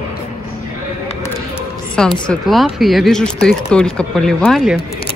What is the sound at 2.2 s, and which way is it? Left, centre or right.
Speech, centre.